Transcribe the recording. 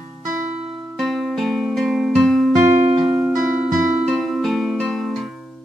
(no speech)